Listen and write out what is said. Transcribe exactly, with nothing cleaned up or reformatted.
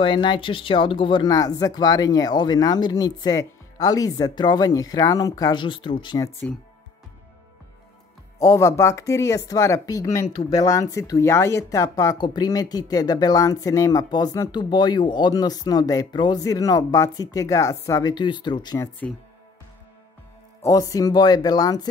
Je najčešće odgovorna za kvarenje ove namirnice, ali i za trovanje hranom, kažu stručnjaci. Ova bakterija stvara pigment u belancetu jajeta, pa ako primetite da belance nema poznatu boju, odnosno da je prozirno, bacite ga, savetuju stručnjaci. Osim boje belanceta,